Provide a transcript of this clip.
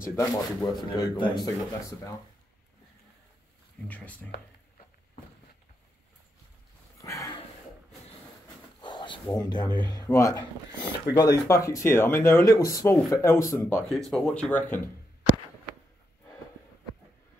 That might be worth a Google and see what that's about. Interesting. Oh, it's warm down here. Right, we've got these buckets here. I mean, they're a little small for Elsan buckets, but what do you reckon?